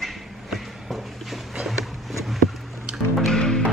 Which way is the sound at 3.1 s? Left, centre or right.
Centre.